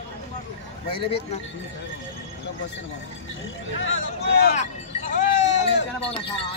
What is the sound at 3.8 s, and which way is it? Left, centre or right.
Speech, left.